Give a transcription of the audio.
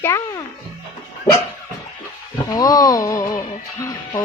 จ้า โอ้โห